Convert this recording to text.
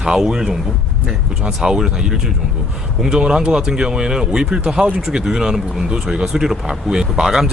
4, 5일 정도? 네. 그렇죠. 한 4, 5일에서 한 일주일 정도. 공정을 한 것 같은 경우에는 오일 필터 하우징 쪽에 누유나는 부분도 저희가 수리로 받고, 그 마감재.